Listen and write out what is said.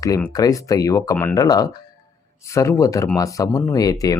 Muslim ಕ್ರೈಸ್ತ ಯುವಕ ಮಂಡಳ ಸರ್ವಧರ್ಮ ಸಮನ್ವಯತೆಯನ್ನು.